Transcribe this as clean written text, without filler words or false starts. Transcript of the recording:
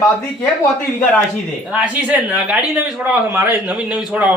બાપજી કે 35 વીઘા રાશી છે. રાશી છે ને, ગાડી નવી છોડાવો છે મારે, નવી નવી છોડાવો.